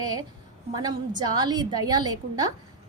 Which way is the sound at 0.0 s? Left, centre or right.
Centre.